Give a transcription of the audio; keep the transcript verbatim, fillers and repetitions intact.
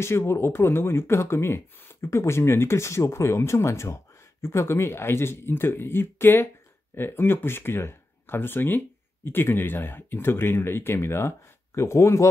칠십오 퍼센트 넘은 육백 합금이, 육백 보시면 니켈 칠십오 퍼센트에 엄청 많죠. 육백 합금이 아 이제 inter 입계 응력 부식 균열, 감수성이 입계 균열이잖아요. Intergranular 입계입니다. 그리고 고온 고압.